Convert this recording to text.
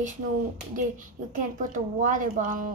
You can't put the water bottle.